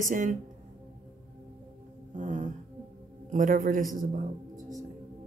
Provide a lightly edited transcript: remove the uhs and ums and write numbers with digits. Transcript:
Whatever this is about.